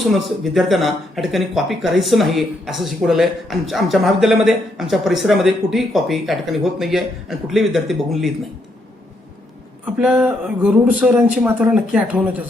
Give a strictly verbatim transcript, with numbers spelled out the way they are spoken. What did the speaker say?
विद्यार्थ्यांना या ठिकाणी कॉपी करायचं नाही असं शिकवलेलं आहे. आणि आमच्या महाविद्यालयामध्ये, आमच्या परिसरामध्ये कुठेही कॉपी या ठिकाणी होत नाही आहे आणि कुठलेही विद्यार्थी बघून लिहित नाही. आपल्या गरुड सरांची मात्र नक्की आठवण.